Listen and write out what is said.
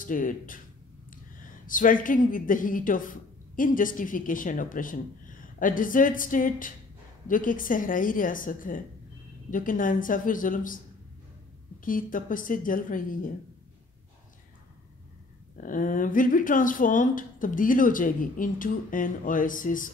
State sweltering with the heat of injustification, oppression. A desert state, जो कि एक सहराई रियासत है, जो कि नाइंसाफ़ी, जुल्म की तपश से जल रही है, will be transformed, तब्दील हो जाएगी, into an oasis.